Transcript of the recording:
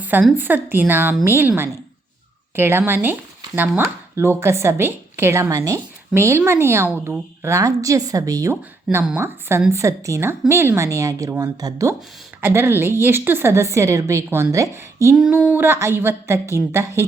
ಸಂಸತ್ತಿನ ಮೇಲ್ಮನೆ, ಕೆಳಮನೆ ನಮ್ಮ ಲೋಕಸಭೆ ಕೆಳಮನೆ, ಮೇಲ್ಮನೆ ಯಾವುದು? ರಾಜ್ಯಸಭೆಯು ನಮ್ಮ ಸಂಸತ್ತಿನ ಮೇಲ್ಮನೆಯಾಗಿರುವಂಥದ್ದು. ಅದರಲ್ಲಿ ಎಷ್ಟು ಸದಸ್ಯರಿರಬೇಕು ಅಂದರೆ 250ಕ್ಕಿಂತ.